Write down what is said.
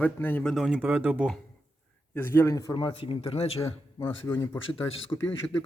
Wetnę, nie będę o nim opowiadał, bo jest wiele informacji w internecie, można sobie o nim poczytać. Skupimy się tylko